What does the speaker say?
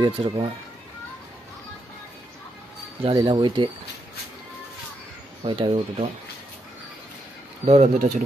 வச்சுருக்கோம். ஜாலியெல்லாம் ஒயிட்டாகவே விட்டுட்டோம். டோர் வந்து டச்.